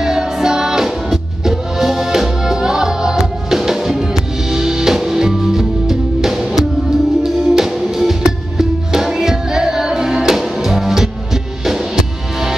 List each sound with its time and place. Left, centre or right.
0.0 s music: centre